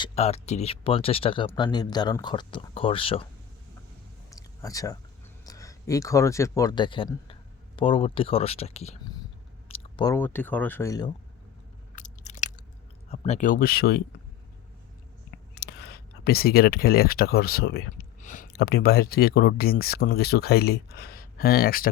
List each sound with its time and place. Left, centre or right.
0.0 s speech: left
4.3 s a sound: centre
5.5 s speech: centre
11.9 s biting: left
13.1 s speech: left
15.5 s speech: left